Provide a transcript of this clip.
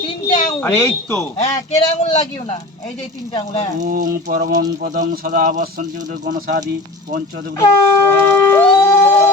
তিনটে আঙুল। আরে এই তো। হ্যাঁ, কের আঙুল লাগিও না, এই যে তিনটে আঙুল। হ্যাঁ। ওং পরমং পদং সদা বসন্ত গণসাদি পঞ্চদেব।